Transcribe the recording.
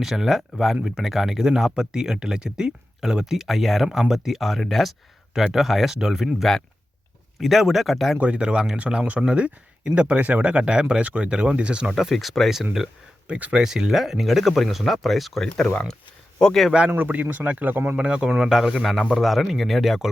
கண்டிஷனில் வேன் விற்பனை காணிக்குது. 48,75,000, 56 dash Toyota Hiace dolphin van. இதை விட கட்டாயம் குறைச்சி தருவாங்கன்னு சொன்னால், அவங்க சொன்னது இந்த ப்ரைஸை விட கட்டாயம் ப்ரைஸ் குறைச்சி தருவோம். This is not a fix price. Fix price இல்லை. நீங்கள் எடுக்க போகிறீங்கன்னு சொன்னால் ப்ரைஸ் குறைச்சி தருவாங்க. ஓகே, வேன் உங்களுக்கு பிடிச்சிருக்குன்னு சொன்னால் கீழே கமெண்ட் பண்ணுங்கள். கமெண்ட் பண்ணுறாங்களுக்கு நான் நம்பர் தரேன். நீங்கள் நேரடியாக கால்.